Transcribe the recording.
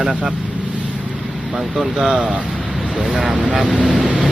นะครับ บางต้นก็ สวยงามนะครับ